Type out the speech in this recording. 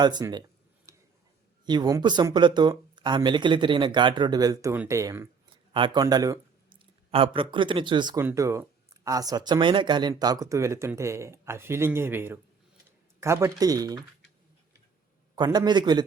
ఈ వంపు సొంపులతో ఆ మెలికలు తిరిగిన ఘాట్ రోడ్డు వెళ్తూ ఉంటే ఆ కొండలు, ఆ ప్రకృతిని చూసుకుంటూ ఆ స్వచ్ఛమైన గాలిని తాకుతూ వెళుతుంటే ఆ ఫీలింగే వేరు. కాబట్టి కొండ మీదకి.